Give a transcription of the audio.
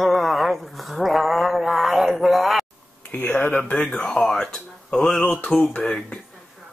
He had a big heart, a little too big.